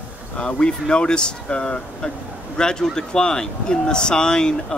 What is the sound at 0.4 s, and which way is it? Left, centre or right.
Speech, left.